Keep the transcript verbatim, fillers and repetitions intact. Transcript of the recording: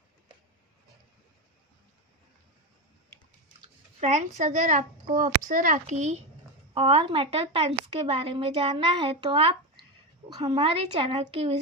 Friends, अगर आपको अप्सरा की और मेटल पेन्स के बारे में जानना है तो आप हमारे चैनल की।